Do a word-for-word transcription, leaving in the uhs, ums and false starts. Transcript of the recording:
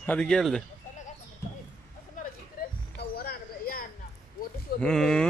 Hadi geldi. Hmm.